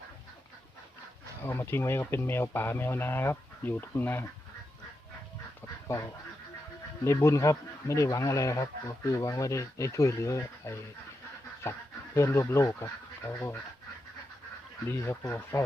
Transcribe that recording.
เอามาทิ้งไว้ก็เป็นแมวป่าแมวนาครับ อยู่ทุ่งนา ครับก็ได้บุญครับ ไม่ได้หวังอะไรครับ ก็คือหวังว่าได้ช่วยเหลือไอ สัตว์เพื่อนร่วมโลกครับเขาก็ ดีครับก็เฝ้า